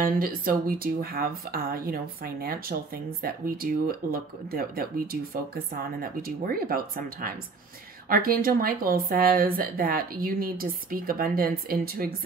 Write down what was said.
And so we do have, you know, financial things that we do that we do focus on and that we do worry about sometimes. Archangel Michael says that you need to speak abundance into